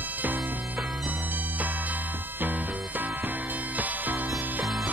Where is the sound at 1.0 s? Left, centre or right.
Right.